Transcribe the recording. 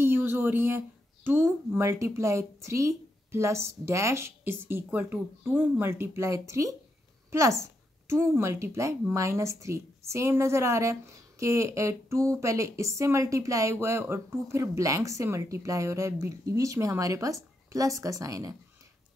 Use हो रही हैं। 2 multiply 3 plus dash is equal to 2 multiply 3 plus 2 multiply minus 3। Same नज़र आ रहा है कि 2 पहले इससे मल्टीप्लाई हुआ है और 2 फिर ब्लैंक से मल्टीप्लाई हो रहा है, बीच में हमारे पास प्लस का साइन है।